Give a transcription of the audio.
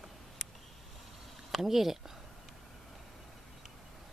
Come get it.